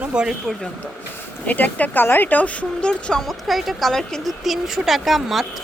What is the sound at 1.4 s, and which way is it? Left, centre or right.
Speech, left.